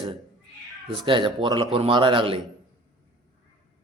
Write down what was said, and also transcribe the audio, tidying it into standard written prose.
जसं काय ह्याच्या पोराला कोण मारायला लागले.